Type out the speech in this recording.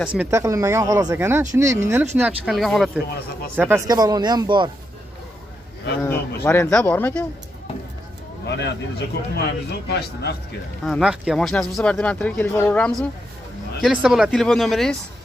Kosmetika qilinmagan xolos ekan, a? Shunday minilib, shunday olib chiqilgan holati. Запаска baloni ham bor. Variantlar bormi aka? Variant endi ko'p qilmaymiz, почти naqdga. Ha, naqdga. Mashinasi bo'lsa, barter kelishib olaveramizmi? Kelishsa bo'ladi. Telefon nomeringiz?